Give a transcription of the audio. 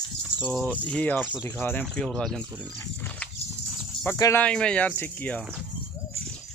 तो ये आपको दिखा रहे हैं प्योर राजनपुरी में। पकड़ना ही मैं यार ठीक किया।